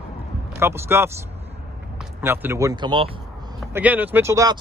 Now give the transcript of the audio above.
A couple scuffs, nothing that wouldn't come off. Again, it's Mitchell Dottz.